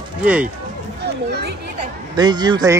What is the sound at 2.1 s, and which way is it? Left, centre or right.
Speech, centre.